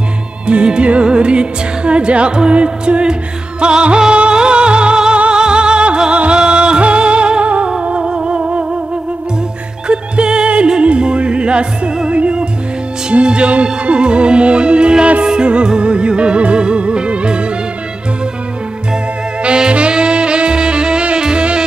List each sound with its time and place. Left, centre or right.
0.5 s music: right
9.8 s music: right
19.4 s saxophone: right